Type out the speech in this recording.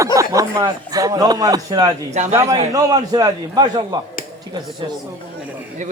মোহাম্মদ নোমান সিরাজি, জামাই নোমান সিরাজি, মাশাআল্লাহ। ঠিক আছে, শেষ।